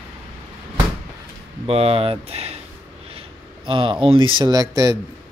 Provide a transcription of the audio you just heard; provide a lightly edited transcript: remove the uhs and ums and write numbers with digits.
But only selected.